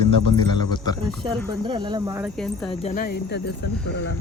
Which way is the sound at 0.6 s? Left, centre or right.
Centre.